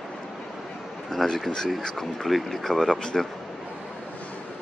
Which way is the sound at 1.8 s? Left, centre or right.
Centre.